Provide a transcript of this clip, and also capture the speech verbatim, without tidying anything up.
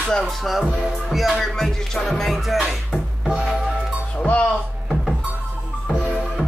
What's up, what's up? We out here, man, just trying to maintain. Hello?